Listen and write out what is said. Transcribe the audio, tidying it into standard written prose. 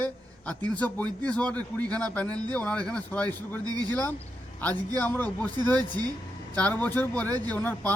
আর 335 ওয়াটের 20খানা প্যানেল দিয়ে ওনার এখানে সোলার ইনস্টল করে দিয়ে গিয়েছিলাম। আজকে আমরা উপস্থিত হয়েছি 4 বছর পরে যে ওনার।